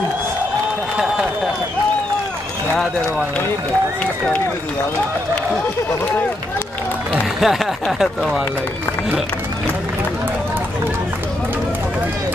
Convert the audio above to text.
यहाँ दे। तो मान लगे।